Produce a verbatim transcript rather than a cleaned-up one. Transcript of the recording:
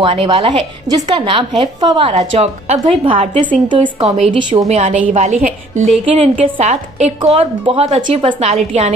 आने वाला है जिसका नाम है फवारा चौक। अब भाई भारती सिंह तो इस कॉमेडी शो में आने ही वाली है, लेकिन इनके साथ एक और बहुत अच्छी पर्सनालिटी आने।